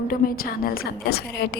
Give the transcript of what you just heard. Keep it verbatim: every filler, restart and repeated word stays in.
To my channel Sandhya's Variety.